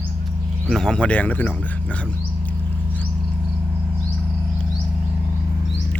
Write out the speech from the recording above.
มันหอมหัวแดงนะพี่น้องเด้อนะครับ